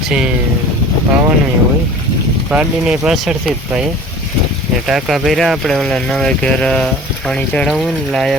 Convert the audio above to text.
પછી પાવાનું હોય, પાડીને પાછળથી જ પાઈએ ને ટાંકા ભર્યા આપણે. ઓલા નવે ઘેર પાણી ચડાવવું ને લાયક.